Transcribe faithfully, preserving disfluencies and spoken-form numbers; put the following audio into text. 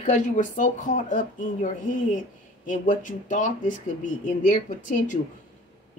Because you were so caught up in your head in what you thought this could be, in their potential.